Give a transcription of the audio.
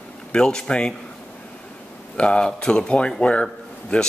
Bilge paint to the point where this